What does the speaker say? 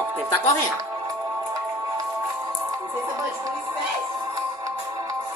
O tempo tá correndo. Não sei se é banho, com licença.